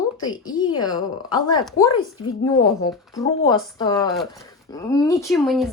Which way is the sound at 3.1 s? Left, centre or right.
Centre.